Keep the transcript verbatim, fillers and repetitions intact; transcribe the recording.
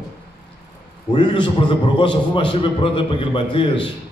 Ο ίδιος ο Πρωθυπουργός, αφού μας είπε πρώτα επαγγελματίες